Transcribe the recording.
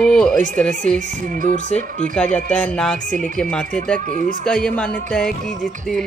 तो इस तरह से सिंदूर से टीका जाता है नाक से लेके माथे तक। इसका ये मान्यता है कि जितनी